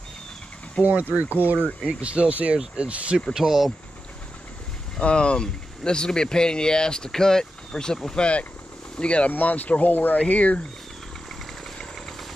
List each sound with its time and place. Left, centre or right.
0.8 s speech: right
1.9 s speech: right
3.3 s speech: centre
4.9 s speech: left
8.9 s speech: left
9.3 s speech: left
11.8 s vehicle: centre